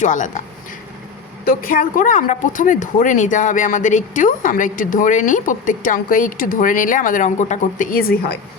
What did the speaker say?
আলাদা। তো খেয়াল করো, আমরা প্রথমে ধরে নিতে হবে আমাদের একটু, আমরা একটু ধরে নিই, প্রত্যেকটা অঙ্কই একটু ধরে নিলে আমাদের অঙ্কটা করতে ইজি হয়।